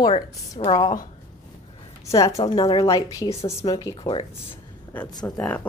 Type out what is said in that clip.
Quartz raw. So that's another light piece of smoky quartz. That's what that